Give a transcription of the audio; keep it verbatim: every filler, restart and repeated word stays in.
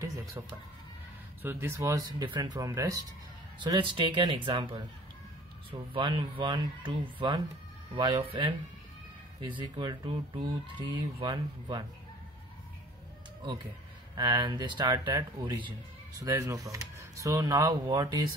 Is x of I. So this was different from rest. So let's take an example. So one one two one y of n is equal to two three one one. Okay, and they start at origin, so there is no problem. So now what is